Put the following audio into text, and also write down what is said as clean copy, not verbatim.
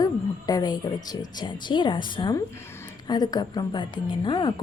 முட்டை வேக வச்சு வச்சாச்சு, ரசம். அதுக்கப்புறம் பார்த்திங்கன்னா.